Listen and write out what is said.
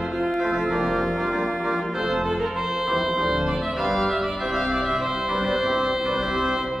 (no speech)